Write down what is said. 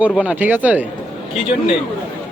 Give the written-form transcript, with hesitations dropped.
করবো না, ঠিক আছে? কি জন্যে?